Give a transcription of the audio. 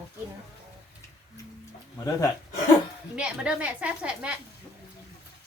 กิน มาเด้อแท้ อีแม่มาเด้อแม่แซ่บแซ่บแม่